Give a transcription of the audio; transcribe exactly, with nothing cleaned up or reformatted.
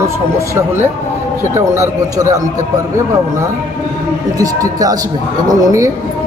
সমস্যা হলে সেটা ওনার গোচরে আনতে পারবে বা ওনার দৃষ্টিতে আসবে এবং উনি।